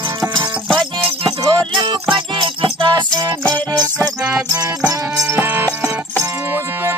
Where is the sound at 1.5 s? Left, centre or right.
Right.